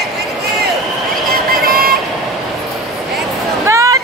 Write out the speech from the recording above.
Way to go. Way to go, buddy. Excellent.